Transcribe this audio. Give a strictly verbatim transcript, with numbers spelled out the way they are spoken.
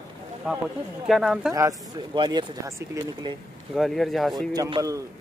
कहाँ पहुँचे? क्या नाम था? झांसी, ग्वालियर से झांसी के लिए निकले। ग्वालियर झांसी। चंबल।